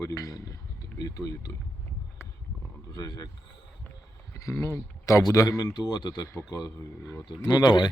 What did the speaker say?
Порівняння. Тобі і той, і той. От, вже ж як Ну, та буде. Експериментувати, так показувати. Ну, давай.